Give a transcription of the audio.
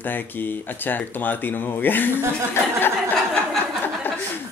है कि अच्छा है तुम्हारा तीनों में हो गया।